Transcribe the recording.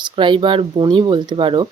Subscriber বোনই বলতে পারো।